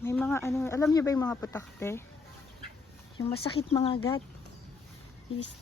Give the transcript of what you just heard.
May mga ano, alam niyo ba yung mga putakte? Yung masakit mga gat. Is